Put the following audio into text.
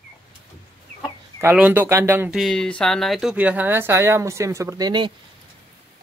Kalau untuk kandang di sana itu biasanya saya musim seperti ini.